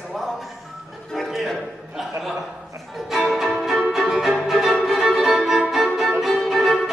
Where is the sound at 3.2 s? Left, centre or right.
Centre.